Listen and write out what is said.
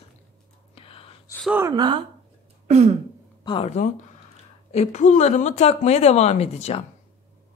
Sonra pardon, pullarımı takmaya devam edeceğim.